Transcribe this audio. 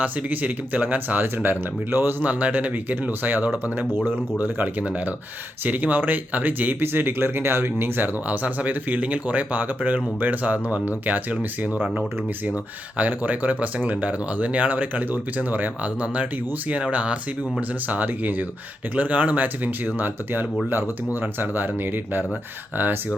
RCBക്ക് ശരിക്കും തിളങ്ങാൻ സാധിച്ചിട്ടുണ്ടായിരുന്നില്ല. Middle overs നന്നായിട്ട് തന്നെ വിക്കറ്റും ലൂസായി, അതോടൊപ്പം തന്നെ ബോളുകളും കൂടുതൽ കളിക്കുന്നുണ്ടായിരുന്നു. ശരിക്കും അവരെ ജയിപ്പിച്ചത് ഡിക്ലർക്കിന്റെ ആ ഇന്നിങ്സ് ആയിരുന്നു. അവസാന സമയത്ത് ഫീൽഡിങ്ങിൽ കുറേ പാകപ്പിഴകൾ മുംബൈയുടെ സാധനം വന്നതും ക്യാച്ചുകൾ മിസ് ചെയ്യുന്നു, റൺഔട്ടുകൾ മിസ് ചെയ്യുന്നു, അങ്ങനെ കുറേ കുറേ പ്രശ്നങ്ങളുണ്ടായിരുന്നു. അതുതന്നെയാണ് അവരെ കളി തോൽപ്പിച്ചതെന്ന് പറയാം. അത് നന്നായിട്ട് യൂസ് ചെയ്യാൻ അവിടെ RCB വുമൺസിന് സാധിക്കുകയും ചെയ്തു. ഡിക്ലർക്കാണ് മാച്ച് ഫിനിഷ് ചെയ്തത്. 44 ബോളിൽ 63 റൺസാണ് താരം നേടിയിട്ടുണ്ടായിരുന്നത്.